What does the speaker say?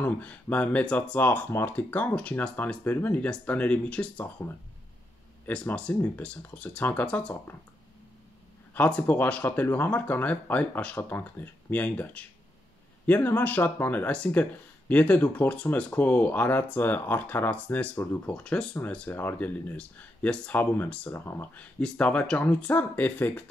Մեծածախ մարդիկ կան, որ Չինաստանից բերում են, իրենց տների միջից ծախում են։ Այս մասին նույնպես եմ խոսել, ցանկացած ապրանք։ Հացի փող աշխատելու համար կա նաև այլ աշխատանքներ, միայն դա չի։ Եվ նման շատ բաներ, այսինքն, եթե դու փորձում ես քո արածը արդարացնես, որ դու փող չես ունեցել, հարգելիներս, ես ցավում եմ սրա համար։ Իսկ դավաճանության էֆեկտը։